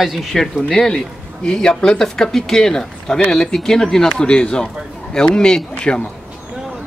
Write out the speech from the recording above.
Enxerto nele e a planta fica pequena, tá vendo? Ela é pequena de natureza, ó. É um me, chama.